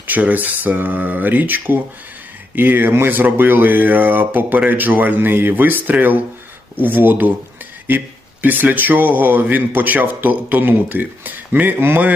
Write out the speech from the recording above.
Через річку. І ми зробили попереджувальний вистріл у воду, і після чого він почав тонути. Ми